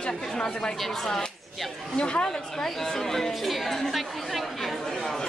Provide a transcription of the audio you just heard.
Jacket's Amanda Wakeley as well. Yeah. And your hair looks great this evening. Thank you. Thank you, thank you.